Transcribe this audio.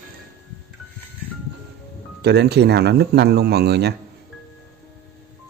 Cho đến khi nào nó nứt nanh luôn mọi người nha.